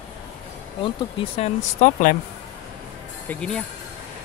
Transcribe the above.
Untuk desain stop lamp kayak gini ya.